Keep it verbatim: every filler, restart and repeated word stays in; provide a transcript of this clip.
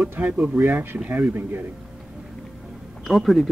What type of reaction have you been getting? Oh, pretty good.